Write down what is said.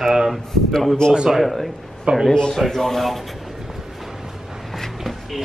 But we've also gone up.